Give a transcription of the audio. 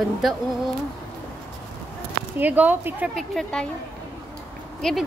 Ganda, oh. Sige, go. Picture, picture tayo. Sige.